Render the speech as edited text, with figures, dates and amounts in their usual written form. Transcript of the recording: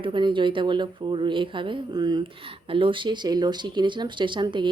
একটুখানি জয়িতা বললো খাবে লস্যি, সেই লস্যি কিনেছিলাম স্টেশন থেকে।